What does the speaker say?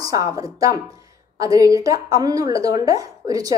സാവൃത്തം. അത് കഴിഞ്ഞിട്ട് അം എന്നുള്ളത് കൊണ്ട് ഒരു